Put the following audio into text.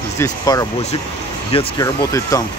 Здесь паровозик детский работает там.